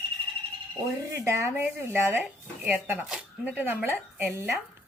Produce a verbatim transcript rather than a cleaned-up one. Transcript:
ഒരു ഡാമേജും ഇല്ലാതെ എത്തണം. എന്നിട്ട് നമ്മൾ എല്ലാം.